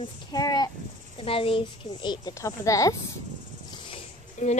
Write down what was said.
Carrot. The bunnies can eat the top of this. And the